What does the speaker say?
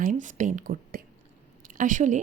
Time spend করতে। আসলে।